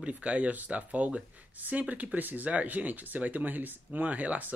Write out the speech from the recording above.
Lubrificar e ajustar a folga sempre que precisar. Gente, você vai ter uma relação.